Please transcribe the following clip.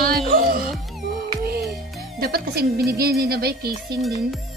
Dapat kasi binigyan nila ba yung casing din?